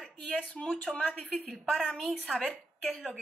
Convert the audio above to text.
Y es mucho más difícil para mí saber qué es lo que